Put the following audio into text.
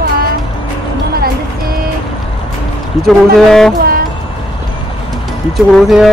와. 엄마 말 안 듣지? 이쪽으로 오세요. 와. 이쪽으로 오세요.